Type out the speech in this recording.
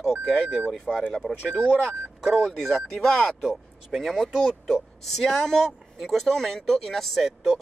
Ok, devo rifare la procedura, crawl disattivato, spegniamo tutto, siamo in questo momento in assetto.